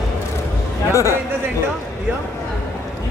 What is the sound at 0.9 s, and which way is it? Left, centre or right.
Speech, left.